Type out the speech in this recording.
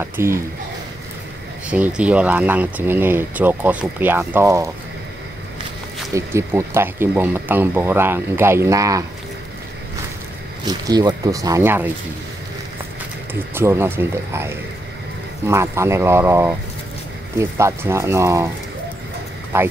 Adi. Sing iki ya lanang jenenge Joko Supriyanto. Iki putih iki mbuh meteng mbuh ora nggaina. Iki wedhus anyar iki. Dijono sing ndek kae. Matane lara. Kita jenengno.